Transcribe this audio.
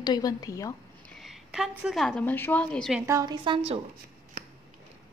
对问题哦。看字卡怎么说，给选到第三组。